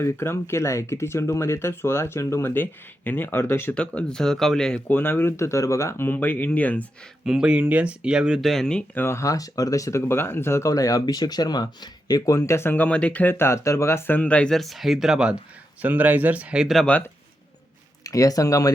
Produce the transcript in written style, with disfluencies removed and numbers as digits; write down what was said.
विक्रम केला आहे. किती चेंडूमध्ये? तर 16 चेंडूमध्ये यांनी अर्धशतक झळकावले आहे. कोणाविरुद्ध? तर बघा, मुंबई इंडियन्स. मुंबई इंडियन्स याविरुद्ध यांनी हा अर्धशतक बघा झळकावला आहे. अभिषेक शर्मा हे कोणत्या संघामध्ये खेळतात? तर बघा, सनरायझर्स हैदराबाद. सनरायझर्स हैदराबाद या संघामध्ये.